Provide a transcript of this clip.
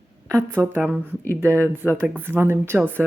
A co tam, idę za tak zwanym ciosem.